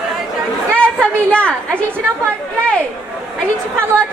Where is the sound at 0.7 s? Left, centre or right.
Left.